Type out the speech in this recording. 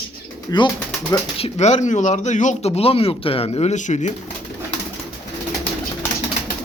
Yok, vermiyorlar da, yok da bulamıyor da yani, öyle söyleyeyim.